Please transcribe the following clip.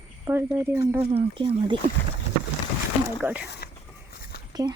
പഴുതാരി ഉണ്ടോ എന്ന് നോക്കിയാൽ മതി. My God. Okay.